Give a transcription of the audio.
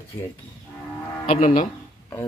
আর কি। আপনার নাম?